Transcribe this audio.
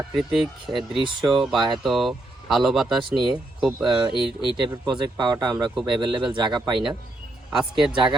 প্রাকৃতিক দৃশ্য বা এত আলো বাতাস নিয়ে খুব এই টাইপের প্রজেক্ট পাওয়াটা আমরা খুব অ্যাভেলেবেল জায়গা পাই না। আজকের জায়গা।